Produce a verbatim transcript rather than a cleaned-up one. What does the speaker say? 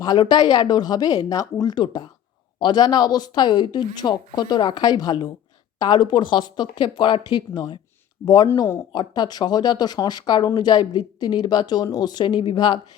ভালোটাই অ্যাডোর হবে না উল্টোটা? অজানা অবস্থায় ঐতিহ্য অক্ষত রাখাই ভালো, তার উপর হস্তক্ষেপ করা ঠিক নয়। বর্ণ অর্থাৎ সহজাত সংস্কার অনুযায়ী বৃত্তি নির্বাচন ও শ্রেণীবিভাগ।